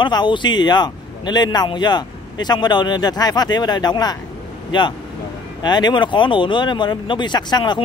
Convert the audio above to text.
Nó vào oxy chưa? Nó lên nòng chưa? Thế xong bắt đầu giật hai phát thế và đóng lại chưa? Đấy, nếu mà nó khó nổ nữa mà nó bị sặc xăng là không.